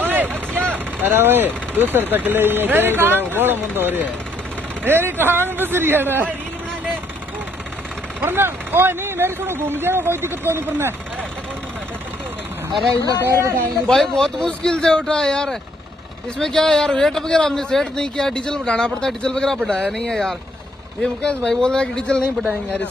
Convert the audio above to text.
अरे भाई दूसरे तक ले ये मेरी बड़ो मुंदो हो रही है, मेरी टांग बस रही है। रील बना ले वरना ओए नहीं मेरी सुनो घूम जाएगा, कोई दिक्कत कोई नहीं। वरना अरे टायर भाई बहुत मुश्किल से उठा है यार। इसमें क्या है यार, वेट वगैरह हमने सेट नहीं किया, डीजल बढ़ाना पड़ता है, डीजल वगैरह बढ़ाया नहीं है यार। ये मुकेश भाई बोल रहा है कि डीजल नहीं बढ़ाएंगे यार।